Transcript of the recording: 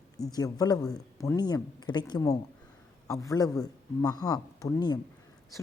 எவ்வளவு புண்ணியம் கிடைக்குமோ அவ்வளவு மகா புண்ணியம்.